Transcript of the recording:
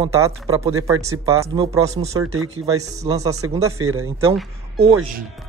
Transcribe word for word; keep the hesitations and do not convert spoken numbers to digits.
Contato para poder participar do meu próximo sorteio que vai lançar segunda-feira. Então, hoje,